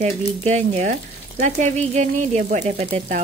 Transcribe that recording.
Vegan ya. Belacan vegan ni dia buat daripada